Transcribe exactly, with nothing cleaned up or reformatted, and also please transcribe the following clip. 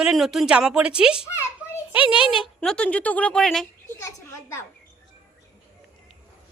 বলে নতুন জামা পরেছিস? এই নে নে, নতুন জুতোগুলো পরে নে। ঠিক আছে মা, দাও।